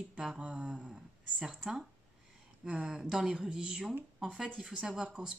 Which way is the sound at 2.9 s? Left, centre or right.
Centre.